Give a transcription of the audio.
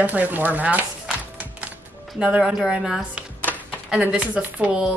Definitely have more masks. Another under eye mask. And then this is a full